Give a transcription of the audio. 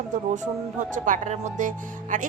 তো রসুন হচ্ছে বাটারের মধ্যে আর।